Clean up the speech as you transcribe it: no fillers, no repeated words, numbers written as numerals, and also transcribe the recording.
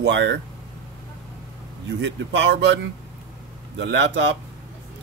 Wire. You hit the power button, the laptop.